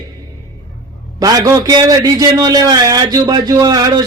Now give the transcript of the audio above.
બાઘો કે હવે ડીજે નો લેવાય, આજુબાજુ આડોશી.